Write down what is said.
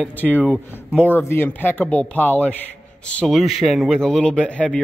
To more of the Impekable polish solution with a little bit heavier.